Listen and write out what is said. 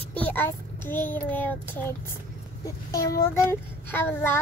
Be us three little kids, and we're gonna have a lot.